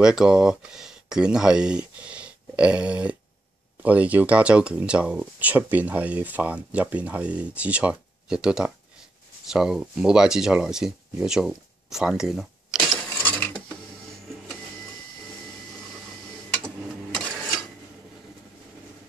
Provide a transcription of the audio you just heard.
一個卷係我哋叫加州卷，就出邊係飯，入邊係紫菜，亦都得。就唔好擺紫菜落去先，如果做反卷咯。